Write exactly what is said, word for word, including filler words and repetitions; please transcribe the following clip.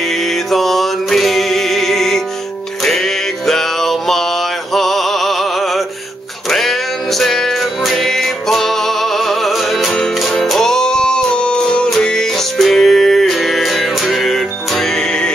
Breathe on me, take thou my heart, cleanse every part. Holy Spirit, breathe.